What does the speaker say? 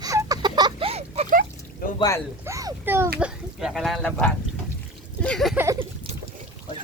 Tubal. Tubal. Kaya kailangan laban.